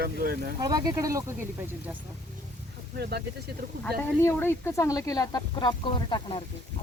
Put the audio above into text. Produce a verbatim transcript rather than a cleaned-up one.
जो आहे ना, फळबागेकडे लोक गेली पाहिजेत जास्त. फळबागेचं क्षेत्र खूप आता ह्यांनी एवढं इतकं चांगलं केलं, आता क्रॉप कव्हर टाकणार ते.